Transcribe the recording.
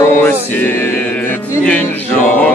Руси, день.